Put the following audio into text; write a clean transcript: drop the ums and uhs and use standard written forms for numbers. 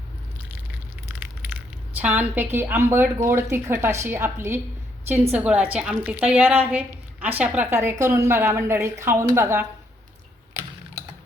छानपैकी आंबट गोड तिखट अशी आपली चिंचगुळाची आमटी तयार आहे. अशा प्रकारे करून बघा मंडळी, खाऊन बघा.